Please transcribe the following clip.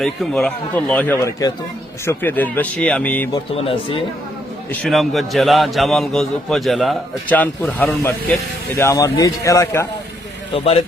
আলাইকুম রহমতুল্লাহি বারাকাতুহু। সুপ্রিয় দেশবাসী, আমি বর্তমানে আছি সুনামগঞ্জ জেলা, জামালগঞ্জ উপজেলা, চাঁদপুর হারুন মার্কেট। এটা আমার নিজ এলাকা। তো বাড়িতে।